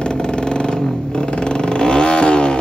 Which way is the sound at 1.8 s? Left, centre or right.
Left.